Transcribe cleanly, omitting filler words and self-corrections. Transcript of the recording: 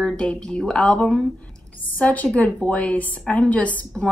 Debut album. Such a good voice. I'm just blown.